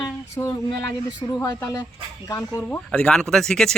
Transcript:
মেলা যদি শুরু হয় তাহলে গান করব। আজ গান কোথায় শিখেছে?